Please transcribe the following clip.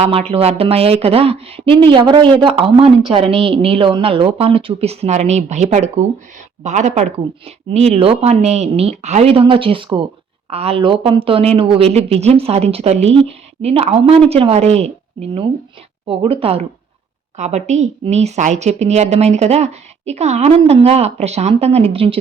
ఆ మాటలు అర్థమయ్యాయి కదా. నిన్ను ఎవరో ఏదో అవమానించారని, నీలో ఉన్న లోపాలను చూపిస్తున్నారని భయపడకు, బాధపడకు. నీ లోపాన్నే నీ ఆయుధంగా చేసుకో. ఆ లోపంతోనే నువ్వు వెళ్ళి విజయం సాధించు తల్లి. నిన్ను అవమానించిన వారే నిన్ను పొగుడుతారు. కాబట్టి నీ సాయి చెప్పింది అర్థమైంది కదా. ఇక ఆనందంగా ప్రశాంతంగా నిద్రించు.